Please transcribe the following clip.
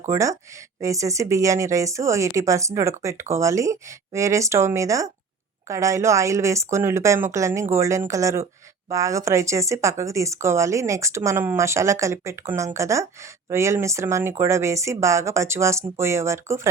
కూడా వేసేసి బిర్యానీ రైస్ 80% ఉడకపెట్టుకోవాలి. వేరే స్టవ్ మీద కడాయిలో ఆయిల్ వేసుకొని ఉల్లిపాయ ముక్కలన్నీ గోల్డెన్ కలర్ బాగా ఫ్రై చేసి పక్కకు తీసుకోవాలి. నెక్స్ట్ మనం మసాలా కలిపి పెట్టుకున్నాం కదా, రొయ్యల మిశ్రమాన్ని కూడా వేసి బాగా పచ్చివాసన పోయే వరకు ఫ్రై.